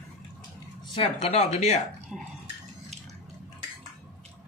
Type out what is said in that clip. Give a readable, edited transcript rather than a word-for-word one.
แซ่บกระดอกกระเดี้ย